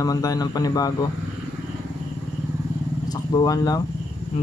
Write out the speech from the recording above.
Naman tayo ng panibago. Saktuhan lang.